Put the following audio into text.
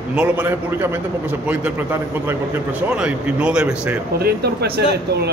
No lo maneje públicamente porque se puede interpretar en contra de cualquier persona y no debe ser. ¿Podría entorpecer esto?